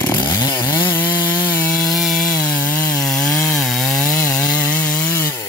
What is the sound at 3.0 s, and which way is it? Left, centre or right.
Chainsaw, centre.